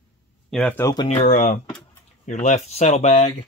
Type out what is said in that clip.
You have to open your left saddlebag.